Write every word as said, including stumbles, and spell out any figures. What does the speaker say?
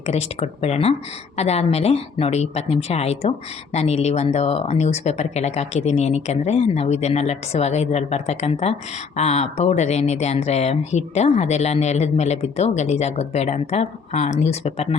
Rest ಕೊಟ್ಬಿಡೋಣ. ಅದಾದಮೇಲೆ ನೋಡಿ, ಇಪ್ಪತ್ತು ನಿಮಿಷ ಆಯಿತು. ನಾನಿಲ್ಲಿ ಒಂದು ನ್ಯೂಸ್ ಪೇಪರ್ ಕೆಳಗೆ ಹಾಕಿದ್ದೀನಿ. ಏನಕ್ಕೆ ನಾವು ಇದನ್ನು ಲಟ್ಟಿಸುವಾಗ ಇದರಲ್ಲಿ ಬರ್ತಕ್ಕಂಥ ಪೌಡರ್ ಏನಿದೆ ಅಂದರೆ ಹಿಟ್ಟು, ಅದೆಲ್ಲ ನೆಲದ ಮೇಲೆ ಬಿದ್ದು ಗಲೀಜಾಗೋದು ಬೇಡ ಅಂತ ನ್ಯೂಸ್ ಪೇಪರ್ನ.